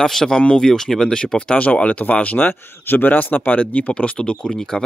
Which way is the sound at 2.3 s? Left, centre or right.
Left.